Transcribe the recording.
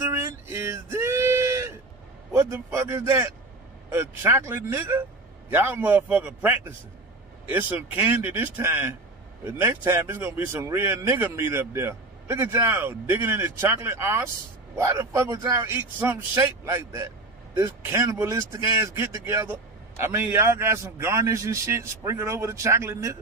Is this? What the fuck is that? A chocolate nigga? Y'all motherfucker practicing. It's some candy this time. But next time it's gonna be some real nigga meat up there. Look at y'all digging in the chocolate ass. Why the fuck would y'all eat something shaped like that? This cannibalistic ass get together. I mean, y'all got some garnish and shit sprinkled over the chocolate nigga.